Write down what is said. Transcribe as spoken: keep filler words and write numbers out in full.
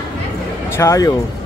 Chayo.